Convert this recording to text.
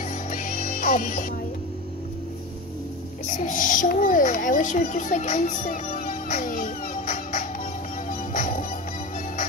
I'll be quiet. It's so short. I wish it would just like instantly.